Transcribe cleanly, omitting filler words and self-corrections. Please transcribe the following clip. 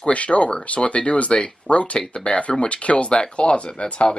Squished over. So what they do is they rotate the bathroom, which kills that closet. That's how